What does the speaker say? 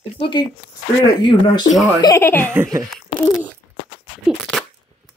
It's looking straight at you, not Sean.